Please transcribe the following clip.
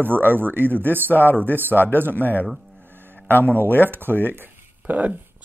Over either this side or this side, doesn't matter. And I'm going to left click. Pug.